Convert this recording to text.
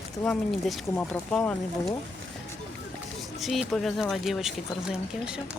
Стола мені десь кума пропала, не було. Ці пов'язала дівчатки корзинки ось.